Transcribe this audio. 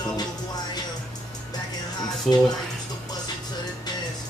And 4.